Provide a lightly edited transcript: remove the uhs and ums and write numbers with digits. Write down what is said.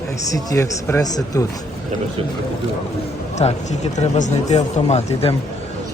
Сіті Експреси тут. Так, тільки треба знайти автомат. Йдемо.